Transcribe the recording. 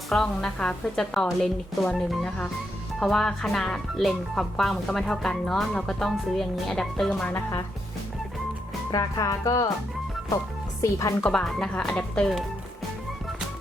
กล้องนะคะ เพื่อจะต่อเลนส์อีกตัวหนึ่งนะคะ เพราะว่าขนาดเลนส์ความกว้างมันก็ไม่เท่ากันเนาะเราก็ต้องซื้ออย่างนี้อะแดปเตอร์มานะคะ ราคาก็ตก 4,000 กว่าบาทนะคะอะแดปเตอร์